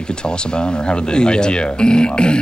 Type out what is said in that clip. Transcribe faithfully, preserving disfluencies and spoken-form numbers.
You could tell us about, or how did the Yeah. idea come up?